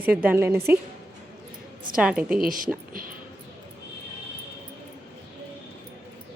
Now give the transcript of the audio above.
దానిలో అనేసి స్టార్ట్ అయితే చేసిన.